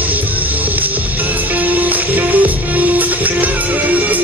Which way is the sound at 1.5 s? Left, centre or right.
Right.